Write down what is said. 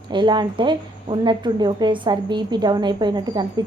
ఎలా అంటే ఉన్నట్టుండి ఒకేసారి బీపీ డౌన్ అయిపోయినట్టు కనిపించింది.